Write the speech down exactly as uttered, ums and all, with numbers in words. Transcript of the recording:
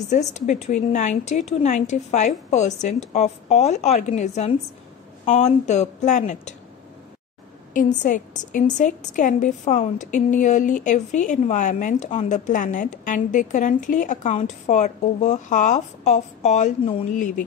Exist between ninety to ninety-five percent of all organisms on the planet. Insects. Insects can be found in nearly every environment on the planet, and they currently account for over half of all known living.